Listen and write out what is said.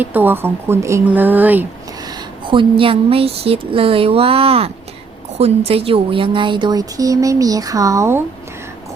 ตัวของคุณเองเลย คุณยังไม่คิดเลยว่า คุณจะอยู่ยังไงโดยที่ไม่มีเขา